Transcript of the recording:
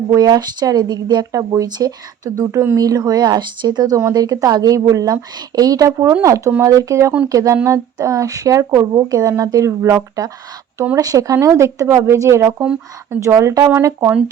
বয়ে আসছে আর এদিক দিয়ে একটা বইছে, তো দুটো মিল হয়ে আসছে। তো তোমাদেরকে তো আগেই বললাম, এইটা পুরো না তোমাদেরকে যখন কেদারনাথ শেয়ার করব, কেদারনাথের ব্লগটা, তোমরা সেখানেও দেখতে পাবে যে এরকম জলটা মানে।